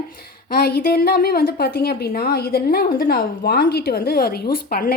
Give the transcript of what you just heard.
இது எல்லாமே வந்து பார்த்திங்க அப்படின்னா இதெல்லாம் வந்து நான் வாங்கிட்டு வந்து அதை யூஸ் பண்ண.